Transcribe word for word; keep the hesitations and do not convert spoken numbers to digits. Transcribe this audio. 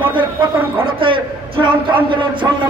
পতন ঘটাতে চূড়ান্ত আন্দোলন সংগ্রাম।